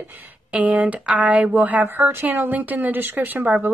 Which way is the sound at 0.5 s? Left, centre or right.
Centre.